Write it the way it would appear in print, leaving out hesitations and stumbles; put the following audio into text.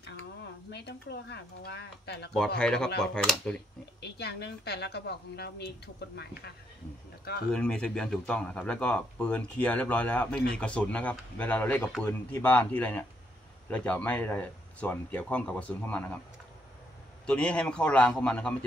อ๋อ ไม่ต้องกลัวค่ะ เพราะว่าแต่ละกระบอก ปลอดภัยแล้วครับ ของเรา ปลอดภัยแล้วตัวนี้ อีกอย่างหนึ่งแต่ละกระบอกของเรามีถูกกฎหมายค่ะ แล้วก็ ปืนมีทะเบียนถูกต้องนะครับ แล้วก็ปืนเคลียร์เรียบร้อยแล้ว ไม่มีกระสุนนะครับ เวลาเราเล่นกับปืนที่บ้านที่อะไรเนี่ย เราจะไม่ได้ส่วนเกี่ยวข้องกับกระสุนเข้ามานะครับ ตัวนี้ให้มันเข้ารางเข้ามานะครับมันจะ